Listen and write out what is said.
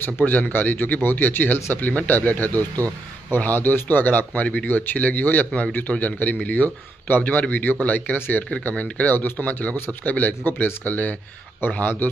संपूर्ण जानकारी, जो कि बहुत ही अच्छी health supplement tablet है दोस्तों। और हाँ दोस्तों, अगर आपको हमारी वीडियो अच्छी लगी हो या फिर हमारी वीडियो थोड़ी जानकारी मिली हो तो आप जो हमारी वीडियो को लाइक करें, शेयर करें, कमेंट करें और दोस्तों हमारे चैनल को सब्सक्राइब, लाइक को प्रेस कर लें। और हाँ दोस्तों।